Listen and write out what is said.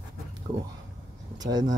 Cool. Tighten that.